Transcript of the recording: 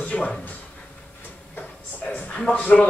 찍어야 한 바퀴 들어가서.